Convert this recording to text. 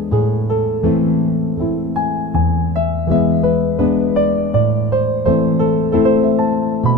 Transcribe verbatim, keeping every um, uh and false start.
(no speech)